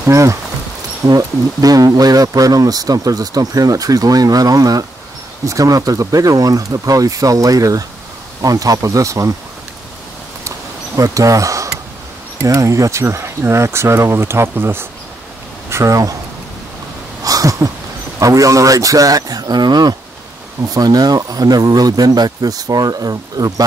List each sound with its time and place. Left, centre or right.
0.0 s speech: right
1.0 s speech: right
11.0 s speech: right
13.0 s speech: right
15.7 s speech: right
17.2 s a sound: right
18.2 s speech: right
20.7 s speech: right